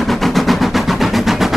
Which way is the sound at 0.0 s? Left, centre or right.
Centre.